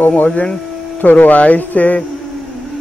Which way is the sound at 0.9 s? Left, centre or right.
Left.